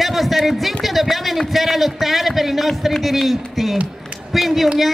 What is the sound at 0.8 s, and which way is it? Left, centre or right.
A man's voice, centre.